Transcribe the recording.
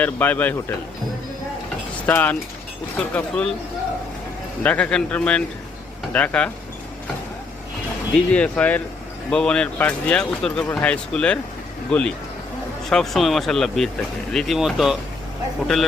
Bye bye hotel. স্থান উত্তর Kafrul, Dhaka cantonment, Dhaka. ডিজিএফআইয়ের ভবনের পাশ দিয়া উত্তর কাফরুল হাই স্কুলের গলি। সব সময় মাসাল্লাহ ভিড় থাকে রীতিমতো হোটেলের।